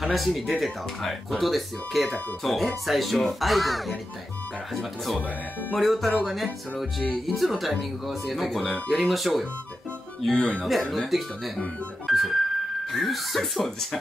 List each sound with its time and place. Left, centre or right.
0.0 s speech: centre
10.3 s speech: centre
10.6 s speech: centre
12.1 s music: centre
12.9 s speech: centre